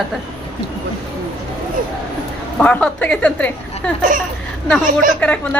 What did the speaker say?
ಭಾಳ ಹೊತ್ತಾಗೈತಂತ್ರಿ. ನಾವು ಊಟಕ್ಕೆ ಕರೆಯಕ್ಕೆ ಬಂದ.